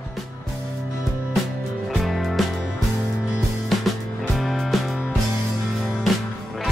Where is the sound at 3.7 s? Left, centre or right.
Centre.